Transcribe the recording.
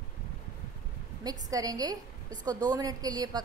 Mix करेंगे। इसको 2 minute के लिए।